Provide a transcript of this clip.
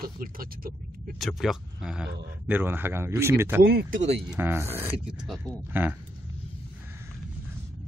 그걸 다 쳐다보는. 적벽. 아, 내려오는 하강 60m. 붕 뜨거든 이게. 아. 이렇게 뜨고. 아.